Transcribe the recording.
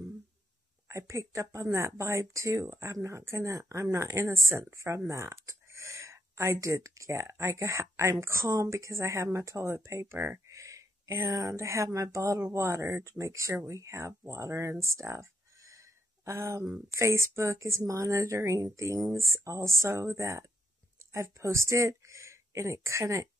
I picked up on that vibe too. I'm not innocent from that. I'm calm because I have my toilet paper and I have my bottled water to make sure we have water and stuff. Facebook is monitoring things also that I've posted, and it kind of